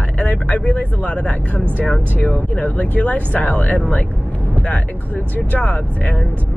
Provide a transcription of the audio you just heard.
And I realize a lot of that comes down to, you know, like your lifestyle, and like that includes your jobs and